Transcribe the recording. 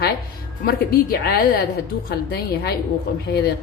Marka dhiigga caadadaada hadduu khaldan yahay, uu maxay.